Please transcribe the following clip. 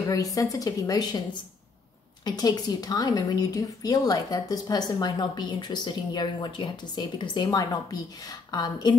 Very sensitive emotions. It takes you time, and when you do feel like that, this person might not be interested in hearing what you have to say because they might not be in